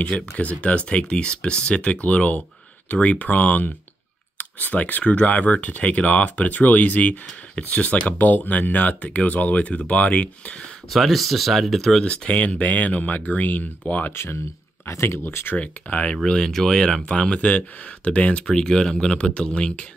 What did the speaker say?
It because it does take these specific little three-prong like screwdriver to take it off, but it's real easy. It's just like a bolt and a nut that goes all the way through the body. So I just decided to throw this tan band on my green watch, and I think it looks trick. I really enjoy it. I'm fine with it. The band's pretty good. I'm going to put the link.